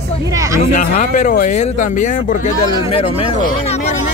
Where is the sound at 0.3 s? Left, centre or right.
Centre.